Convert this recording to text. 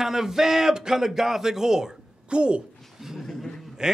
Kind of vamp, kind of gothic whore. Cool.